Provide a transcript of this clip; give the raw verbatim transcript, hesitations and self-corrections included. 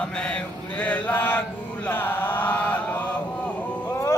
में उड़ेला गुलाल हो।